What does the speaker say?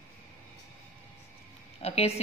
Okay.